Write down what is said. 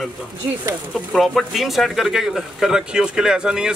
मिलता। जी सर। तो proper team set करके कर रखी है, उसके लिए ऐसा नहीं है।